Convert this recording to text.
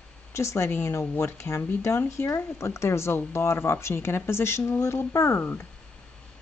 Just letting you know what can be done here. Like there's a lot of options. You can position a little bird.